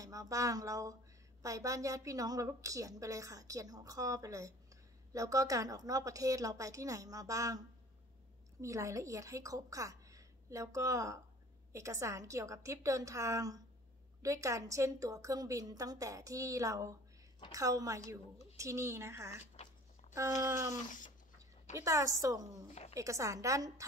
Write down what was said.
มาบ้าง เราไปบ้านญาติพี่น้องเราก็เขียนไปเลยค่ะ เขียนหัวข้อไปเลย แล้วก็การออกนอกประเทศเราไปที่ไหนมาบ้าง มีรายละเอียดให้ครบค่ะ แล้วก็เอกสารเกี่ยวกับทริปเดินทางด้วยกันเช่นตั๋วเครื่องบินตั้งแต่ที่เราเข้ามาอยู่ที่นี่นะคะพี่ตาส่งเอกสารด้าน